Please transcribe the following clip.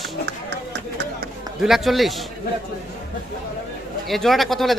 2,40,000। এই জোড়াটা কত হলে?